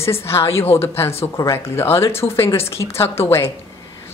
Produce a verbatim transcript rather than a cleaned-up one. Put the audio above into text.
This is how you hold the pencil correctly. The other two fingers keep tucked away.